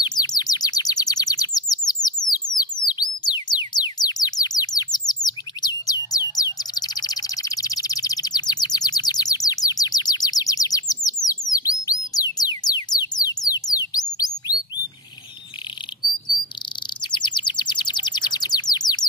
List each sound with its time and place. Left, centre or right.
0.0 s bird: centre
2.2 s music: centre
11.2 s bird: centre
12.1 s music: centre
13.1 s bird: centre
17.0 s bird: centre